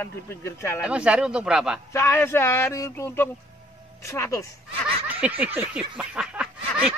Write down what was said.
Di pinggir jalan. Emang sehari untung berapa? Saya sehari itu untung 100.